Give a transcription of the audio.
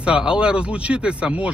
Але розлучитися можна.